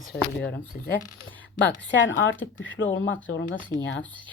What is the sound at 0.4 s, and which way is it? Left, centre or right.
Speech, left.